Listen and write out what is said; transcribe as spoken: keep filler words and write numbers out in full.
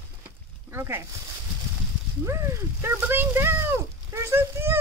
Okay. They're blinged out! They're so cute!